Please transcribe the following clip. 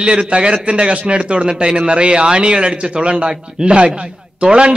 വലിയൊരു തകരത്തിന്റെ കഷ്ണം എടുത്തു കൊടുത്തിട്ട് അതിന് നിറയെ ആണികളടിച്ച് തുളണ്ടാക്കി. തുള.